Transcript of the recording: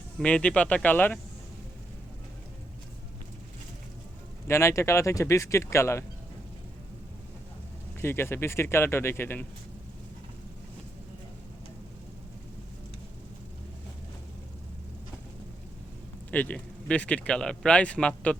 মেহেদি পাতা কালার। দেন একটা কালার থাকছে বিস্কিট কালার। ঠিক আছে, বিস্কিট কালারটাও দেখিয়ে দেন। এই যে biscuit colour, price মাত্র